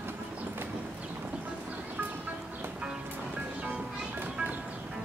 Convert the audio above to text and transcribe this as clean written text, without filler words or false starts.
(no speech)